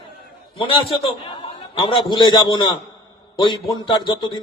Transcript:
মনে আছে তো? আমরা ভুলে যাব না। ওই বোনটার যতদিন।